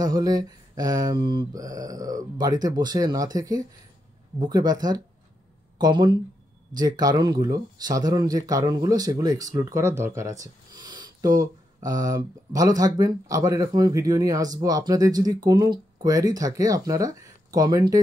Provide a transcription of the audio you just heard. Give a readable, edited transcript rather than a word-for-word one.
হলে বাড়িতে বসে না থেকে বুকে ব্যথার কমন যে কারণগুলো, সাধারণ যে কারণগুলো, সেগুলো এক্সক্লুড করার দরকার আছে। তো ভালো থাকবেন, আবার এরকম ভিডিও নিয়ে আসবো। আপনাদের যদি কোনো কোয়ারি থাকে আপনারা কমেন্টে।